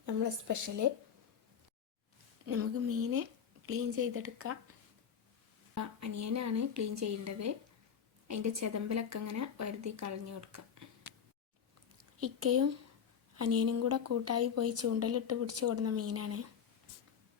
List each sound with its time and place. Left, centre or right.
0.0 s speech: right
2.5 s a woman's voice: right
5.7 s speech: right
12.2 s a woman's voice: right